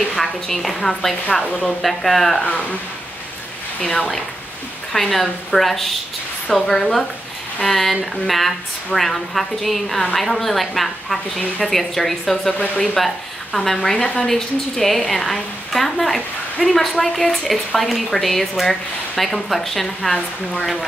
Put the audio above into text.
Packaging, it has like that little Becca, you know, like kind of brushed silver look and matte brown packaging. I don't really like matte packaging because it gets dirty so quickly, but I'm wearing that foundation today and I found that I pretty much like it. It's probably gonna be for days where my complexion has more